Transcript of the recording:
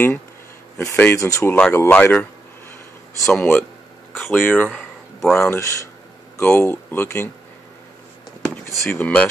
And fades into like a lighter, somewhat clear, brownish gold looking. You can see the mesh.